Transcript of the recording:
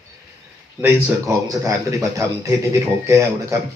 ในส่วนของสถานปฏิบัติธรรมเทพนิมิตหงแก้วนะครับ